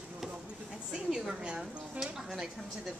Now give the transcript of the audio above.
I've seen you around when I come to the